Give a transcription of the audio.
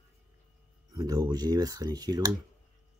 هذا هو جاي، بس خلينا نشيله.